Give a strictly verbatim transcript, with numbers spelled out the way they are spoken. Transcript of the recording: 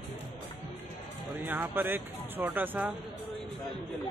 और यहाँ पर एक छोटा सा।